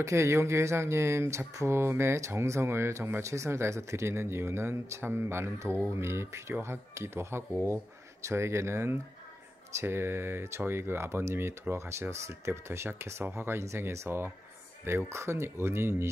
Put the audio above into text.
이렇게 이홍기 회장님 작품의 정성을 정말 최선을 다해서 드리는 이유는 참 많은 도움이 필요하기도 하고, 저에게는 저희 그 아버님이 돌아가셨을 때부터 시작해서 화가 인생에서 매우 큰 은인이.